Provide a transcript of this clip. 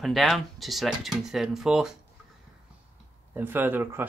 And down to select between third and fourth. Then further across.